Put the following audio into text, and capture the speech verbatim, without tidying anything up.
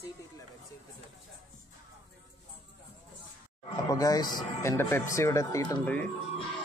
അപ്പോൾ ഗൈസ്, എന്റെ പെപ്സി ഇവിടെ എത്തിയിട്ടുണ്ട്.